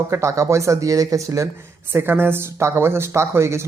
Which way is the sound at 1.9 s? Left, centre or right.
Right.